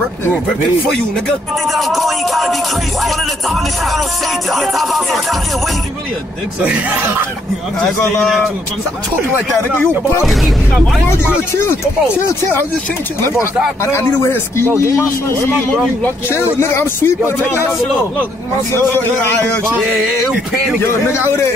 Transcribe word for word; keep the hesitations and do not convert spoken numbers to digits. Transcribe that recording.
You ripped it for you, nigga. Think that I'm going, you gotta be crazy. One of the top of the shit, I don't shade ya. Get top out, so I gotta get wavy. You really a dick sucker. I'm just staring at you. Stop talking like that, nigga. You bugging. You bugging. Yo, chill, chill, chill. I'm just chill, chill. Let me, I, I need to wear his ski. Bro, give my son ski, bro. Chill, nigga. I'm sweeping, nigga. Look, look. Yo, yo, yo, yo, Yeah, yeah, you panicking. Yo, nigga out there.